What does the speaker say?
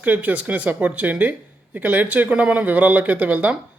Subscribe చేసుకుని support చేయండి. ఇక లేట్ చేయకుండా మనం వివరాల్లోకి అయితే వెళ్దాం.